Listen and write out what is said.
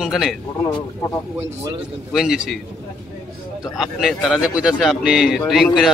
কোনখানে? ওএনজিসি। তো আপনি, তারা যে কইতাছে আপনি ড্রিঙ্ক করে।